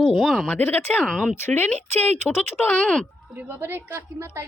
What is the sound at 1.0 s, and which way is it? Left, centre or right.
Speech, centre.